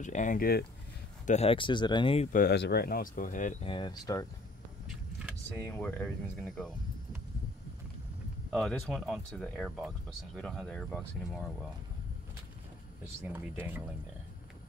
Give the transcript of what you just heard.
And get the hexes that I need, but as of right now, let's go ahead and start seeing where everything's gonna go. This went onto the airbox, but since we don't have the airbox anymore, well, it's just gonna be dangling there.